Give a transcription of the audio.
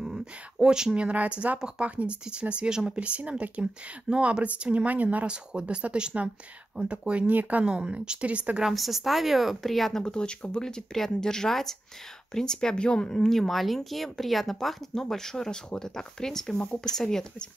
Очень мне нравится запах, пахнет действительно свежим апельсином таким. Но обратите внимание на расход. Достаточно он такой неэкономный. 400 грамм в составе. Приятно бутылочка выглядит, приятно держать. В принципе, объем не маленький, приятно пахнет, но большой расход. И так, в принципе, могу посоветовать.